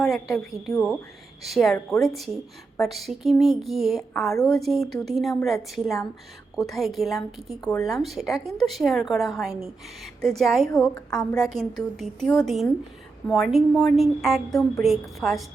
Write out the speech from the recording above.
একটা video share করেছি, but সিকিমে গিয়ে আরও যেই দুদিন আমরা ছিলাম, কোথায় গেলাম, কী কী করলাম সেটা কিন্তু শেয়ার করা হয়নি। তো যাই হোক, আমরা কিন্তু দ্বিতীয় দিন মর্নিং মর্নিং একদম ব্রেকফাস্ট।